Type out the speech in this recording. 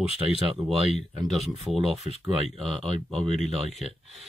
Stays out the way and doesn't fall off is great. I really like it.